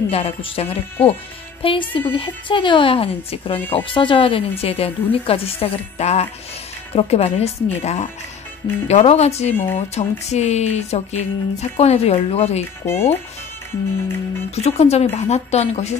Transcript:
된다라고 주장을 했고, 페이스북이 해체되어야 하는지, 그러니까 없어져야 되는지에 대한 논의까지 시작을 했다. 그렇게 말을 했습니다. 여러 가지 뭐 정치적인 사건에도 연루가 돼 있고 부족한 점이 많았던 것이.